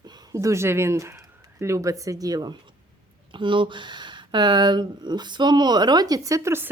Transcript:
Дуже він любить це діло. Ну, в своєму роді цитруси.